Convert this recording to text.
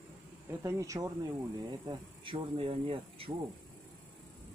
Это не черные ульи, это черные они от пчел.